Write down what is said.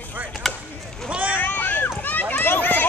All right. Go.